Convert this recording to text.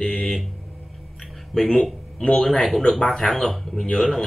Thì mình mua cái này cũng được 3 tháng rồi. Mình nhớ là.